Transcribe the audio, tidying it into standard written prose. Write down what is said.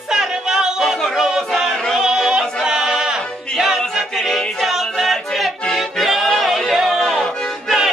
Сорвал. Ох, роза, роза, я закричал, зачем тебя я? Да.